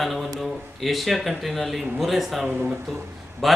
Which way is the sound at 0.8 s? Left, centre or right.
Centre.